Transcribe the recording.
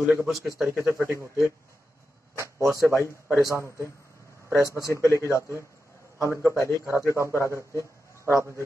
चूल्हे के बुश किस तरीके से फिटिंग होते हैं। बहुत से भाई परेशान होते हैं, प्रेस मशीन पे लेके जाते हैं। हम इनका पहले ही खराद के काम करा के रखते हैं। और आपने।